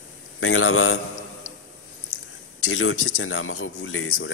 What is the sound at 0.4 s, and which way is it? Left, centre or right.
Speech, left.